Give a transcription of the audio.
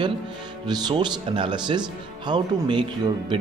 Resource analysis, how to make your